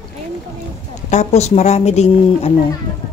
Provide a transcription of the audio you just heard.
Tapos marami ding ano,